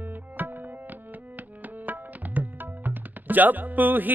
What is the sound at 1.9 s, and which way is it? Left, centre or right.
Speech, right.